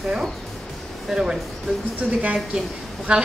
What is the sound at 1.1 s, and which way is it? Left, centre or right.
Music, centre.